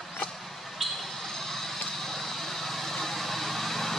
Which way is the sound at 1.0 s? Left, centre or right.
Centre.